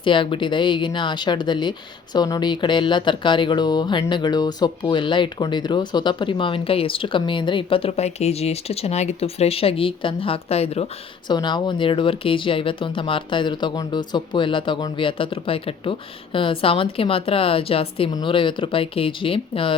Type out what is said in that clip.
ಆಗಿಬಿಟ್ಟಿದೆ ಈಗಿನ ಆಷಾಢದಲ್ಲಿ. ಸೊ ನೋಡಿ, ಈ ಕಡೆ ಎಲ್ಲ ತರಕಾರಿಗಳು, ಹಣ್ಣುಗಳು, ಸೊಪ್ಪು ಎಲ್ಲ ಇಟ್ಕೊಂಡಿದ್ರು. ಸೋತಾಪುರಿ ಮಾವಿನಕಾಯಿ ಎಷ್ಟು ಕಮ್ಮಿ ಅಂದರೆ 20 ರೂಪಾಯಿ ಕೆಜಿ. ಎಷ್ಟು ಚೆನ್ನಾಗಿತ್ತು, ಫ್ರೆಶ್ ಆಗಿ ಈಗ ತಂದು ಹಾಕ್ತಾಯಿದ್ರು. ಸೊ ನಾವು ಒಂದು 2.5 ಕೆಜಿ 50 ಅಂತ ಮಾರ್ತಾಯಿದ್ರು. ತೊಗೊಂಡು ಸೊಪ್ಪು ಎಲ್ಲ ತೊಗೊಂಡ್ವಿ, 10-10 ರೂಪಾಯಿ ಕಟ್ಟು. ಸಾವಂತಿಗೆ ಮಾತ್ರ ಜಾಸ್ತಿ, 350 ರೂಪಾಯಿ ಕೆಜಿ.